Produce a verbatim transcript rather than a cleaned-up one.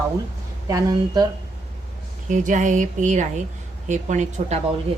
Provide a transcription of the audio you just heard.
Bowl. त्यानंतर हे जे आहे हे पेर आहे, हे पण एक छोटा बाऊल घेतला.